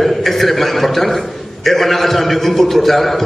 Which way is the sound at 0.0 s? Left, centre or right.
Centre.